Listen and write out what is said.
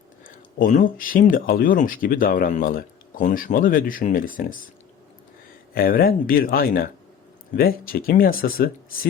Onu şimdi alıyormuş gibi davranmalı, konuşmalı ve düşünmelisiniz. Evren bir ayna ve çekim yasası.